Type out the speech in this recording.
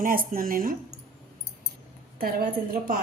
వేస్తున్నాను నేను. తర్వాత ఇందులో.